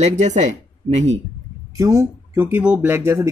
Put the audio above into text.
Black जैसा है? नहीं। क्यों? क्योंकि वो ब्लैक जैसा।